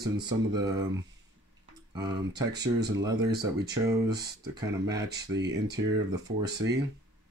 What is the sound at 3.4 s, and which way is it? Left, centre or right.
Speech, centre.